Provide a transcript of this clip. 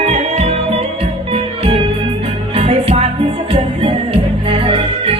ว เก็บ ไปฝันซะจนเลิกแล้ว